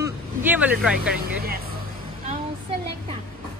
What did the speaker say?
ये वाले ट्राई करेंगे। เอาเส้นเล็กจ้ะ।